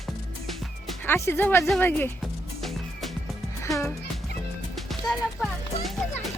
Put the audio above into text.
अशी जवळ जवळ घे. हा. चला.